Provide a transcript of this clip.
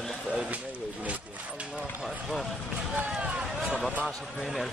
أي بناية وأي بنايتين. الله أكبر. 17/8.